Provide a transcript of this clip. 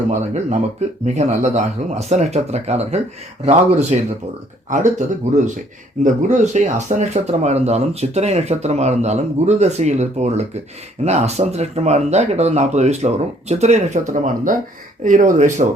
மாதங்கள் நமக்கு மிக நல்லதாகவும் அஸ்த நட்சத்திரக்காரர்கள் ராகு திசையில் இருப்பவர்களுக்கு. அடுத்தது குரு திசை. இந்த குரு திசை அஸ்த நட்சத்திரமாக இருந்தாலும் சித்திரை நட்சத்திரமாக இருந்தாலும் குரு தசையில் இருப்பவர்களுக்கு, ஏன்னா அஸ்த நட்சத்திரமாக இருந்தால் கிட்டத்தட்ட 40 வயசில் வரும், சித்திரை நட்சத்திரமாக இருந்தால் 20 வயசில் வரும்.